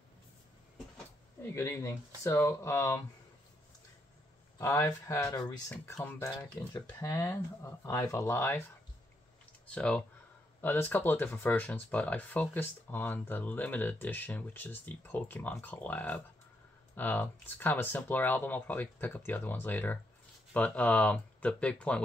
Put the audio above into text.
Hey, good evening. So, I've had a recent comeback in Japan, IVE Alive. So, there's a couple of different versions, but I focused on the limited edition, which is the Pokemon collab. It's kind of a simpler album. I'll probably pick up the other ones later. But the big point